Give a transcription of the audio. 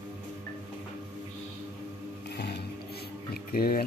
Dikeun.